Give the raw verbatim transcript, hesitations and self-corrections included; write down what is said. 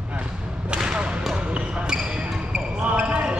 哎，